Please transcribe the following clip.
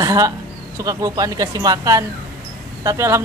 Suka kelupaan dikasih makan. Tapi alhamdulillah.